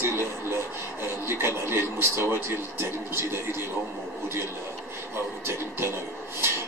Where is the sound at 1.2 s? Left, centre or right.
Right.